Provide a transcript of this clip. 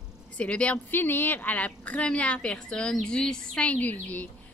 C'est le verbe finir à la première personne du singulier.